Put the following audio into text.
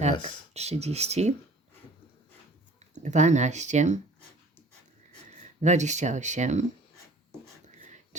Tak, 30, 12, 28.